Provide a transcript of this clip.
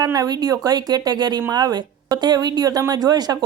Video કઈ કેટેગરીમાં આવે તો તે વીડિયો તમે જોઈ શકો.